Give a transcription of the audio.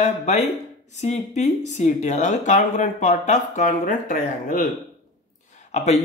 By CPCT, அதாவது congruent part of congruent triangle. அப்போ.